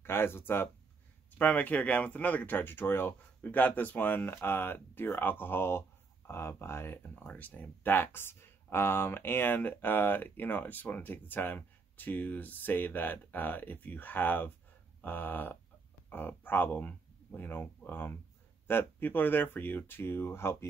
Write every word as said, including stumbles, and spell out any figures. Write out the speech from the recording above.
Guys, what's up? It's Brian back here again with another guitar tutorial. We've got this one, uh, Dear Alcohol, uh, by an artist named Dax. Um, and, uh, you know, I just want to take the time to say that uh, if you have uh, a problem, you know, um, that people are there for you to help you.